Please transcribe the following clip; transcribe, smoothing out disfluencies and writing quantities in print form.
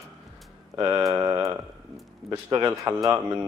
بشتغل حلاق من.